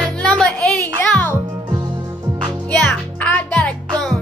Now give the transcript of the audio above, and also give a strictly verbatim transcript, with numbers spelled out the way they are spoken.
Number eighty, yo. Yeah, I got a gun.